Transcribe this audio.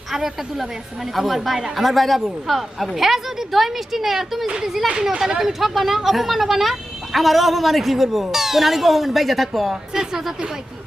আরো একটা দুলাভাই আছে, মানে তোমার বাইরা। আমার বাইরে আবু। হ্যাঁ। আবু। হ্যাঁ, যদি দই মিষ্টি নেয় আর তুমি যদি জিলাপি নাও, তাহলে তুমি ঠকবা না, অপমান হবা না? আমার অপমানে কি করবো? কোন আনি অপমান বাইজা থাকবো। শেষ যাতে কয় কি?